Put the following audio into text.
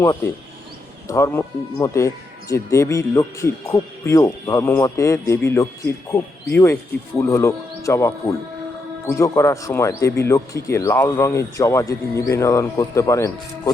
মতে ধর্মমতে যে দেবী লক্ষ্মীর খুব প্রিয়, ধর্মমতে দেবী লক্ষ্মীর খুব প্রিয় একটি ফুল হলো জবা ফুল। পুজো করার সময় দেবী লক্ষ্মীকে লাল রঙের জবা যদি নিবেদন করতে পারেন।